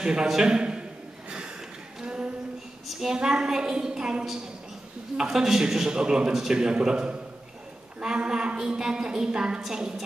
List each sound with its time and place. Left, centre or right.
0.0 s a man's voice: centre
2.0 s a sound: centre
3.2 s a man's voice: centre